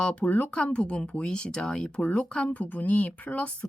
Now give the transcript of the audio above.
볼록한 부분 보이시죠? 이 볼록한 부분이 플러스.